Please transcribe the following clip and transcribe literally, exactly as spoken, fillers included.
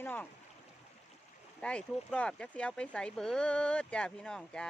น้อง ได้ทุกรอบจักสิเอาไปใส่เบิดจ้าพี่น้องจ้า